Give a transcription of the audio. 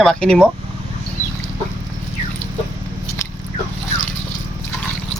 মাখি নিমো।